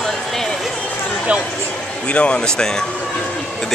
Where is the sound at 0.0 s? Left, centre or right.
Centre.